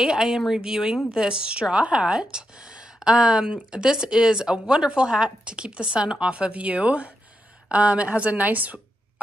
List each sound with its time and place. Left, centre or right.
0.0 s a woman's voice: centre; by 8.8 s right